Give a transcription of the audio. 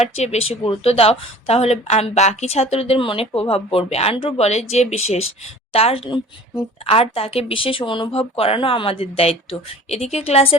চেয়ে বেশি গুরুত্ব দাও, তাহলে বাকি ছাত্রদের মনে প্রভাব পড়বে। আন্ড্রু বলে যে বিশেষ তার আর তাকে বিশেষ অনুভব করানো আমাদের দায়িত্ব। এদিকে ক্লাসের।